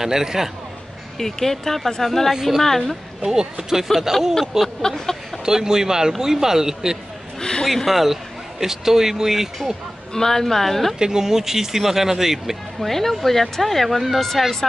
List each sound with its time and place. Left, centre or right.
0.0 s speech: centre
1.1 s speech: centre
4.1 s speech: centre
4.8 s speech: centre
5.4 s speech: centre
7.3 s a sound: centre
7.6 s a man's voice: centre
10.1 s speech: centre
11.0 s speech: centre
12.8 s speech: centre